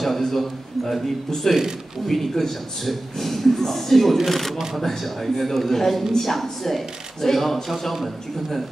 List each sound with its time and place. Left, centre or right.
0.0 s speech: centre
1.3 s speech: centre